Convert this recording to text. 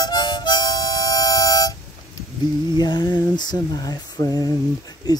The answer, my friend, is.